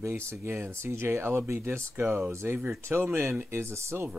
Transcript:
Base again. CJ Elleby Disco. Xavier Tillman is a silver.